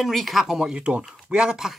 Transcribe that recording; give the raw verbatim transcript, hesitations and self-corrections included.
Recap on what you've done. We had a pack.